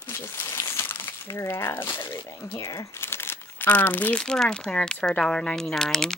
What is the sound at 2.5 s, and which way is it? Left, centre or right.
Speech, left.